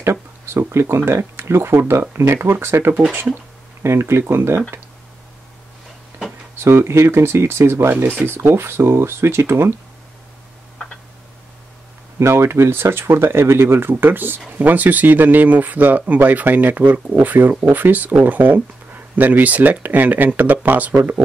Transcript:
Setup. So click on that. Look for the network setup option and click on that. So here you can see it says wireless is off, so switch it on. Now it will search for the available routers. Once you see the name of the Wi-Fi network of your office or home, then we select and enter the password.